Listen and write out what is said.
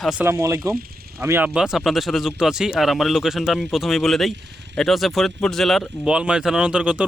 আসসালামু আলাইকুম, আমি আব্বাস আপনাদের সাথে যুক্ত আছি। আর আমার লোকেশনটা আমি প্রথমেই বলে দেই, এটা হচ্ছে ফরিদপুর জেলার বোয়ালমারী থানার অন্তর্গত।